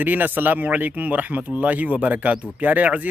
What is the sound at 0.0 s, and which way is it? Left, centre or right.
Speech, right.